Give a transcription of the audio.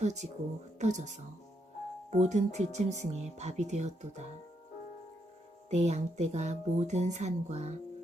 흩어지고 흩어져서 모든 들짐승의 밥이 되었도다. 내 양떼가 모든 산과